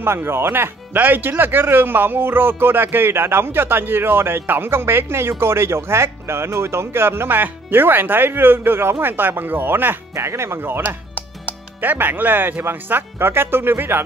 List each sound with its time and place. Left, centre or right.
0.0 s speech: right
10.1 s speech: right